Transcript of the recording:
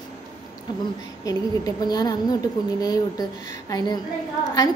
അപ്പം എനിക്ക് കിട്ടിയപ്പോൾ ഞാൻ അന്ന് തൊട്ട് കുഞ്ഞിലേ തൊട്ട് അതിന്.